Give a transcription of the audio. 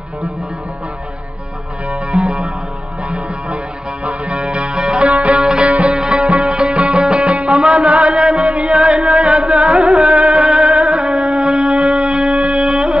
Aman alemin yaylaya da.